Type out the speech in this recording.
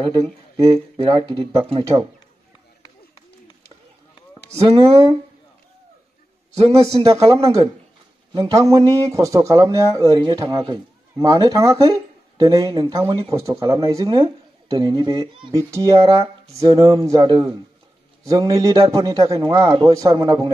होदों, बे बिराद गिदिर बाख्नायथाव। जोङो सिन्था खालामनांगोन, नोंथांमोननि खस्थ' खालामनाया ओरैनो थाङाखै। मानो थाङाखै? दिनै नोंथांमोननि खस्थ' खालामनायजोंनो दिनैनि बे BTRआ जोनोम जादों। जोंनि लिडारफोरनि थाखाय नङा, दहाय सारमोना बुंनाय।